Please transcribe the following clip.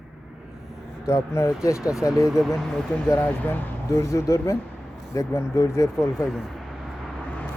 তো আপনারা চেষ্টা চালিয়ে যাবেন, নতুন যারা আসবেন ধৈর্য ধরবেন, দেখবেন ধৈর্যের ফল পাইবেন।